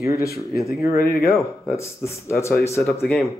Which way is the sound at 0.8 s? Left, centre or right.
Left.